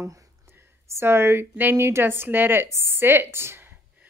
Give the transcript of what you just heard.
So then you just let it sit.